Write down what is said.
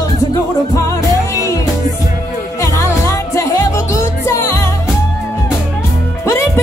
To go to parties, and I like to have a good time. But it